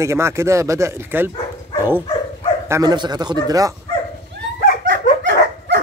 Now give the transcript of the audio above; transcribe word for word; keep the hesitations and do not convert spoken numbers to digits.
يا جماعة كده بدأ الكلب اهو، اعمل نفسك هتاخد الدراع.